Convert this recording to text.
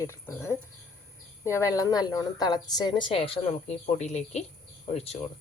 ഇടുന്നത്. ഇനി ആ വെള്ളം നല്ലോണം തിളച്ചതിന് ശേഷം നമുക്ക് ഈ പൊടിയിലേക്ക് ഒഴിച്ചു കൊടുക്കാം.